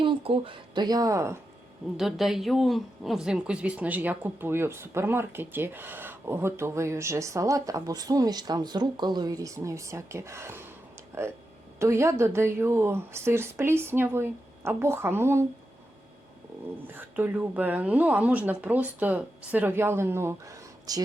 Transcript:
Взимку, то я додаю, ну, взимку, звісно ж, я купую в супермаркеті готовий вже салат або суміш там з руколою різні всякі. То я додаю сир з пліснявою або хамон, хто любить. Ну, а можна просто сиров'ялену чи